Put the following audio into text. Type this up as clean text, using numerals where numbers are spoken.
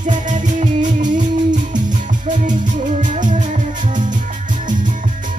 Jadi beli.